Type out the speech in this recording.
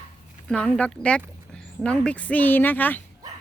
น้องด็อกแดก น้องบิ๊กซีนะคะ